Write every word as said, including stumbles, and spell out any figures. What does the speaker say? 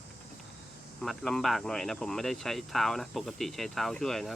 มัดลำบากหน่อยนะ ผมไม่ได้ใช้เท้านะ ปกติใช้เท้าช่วยนะ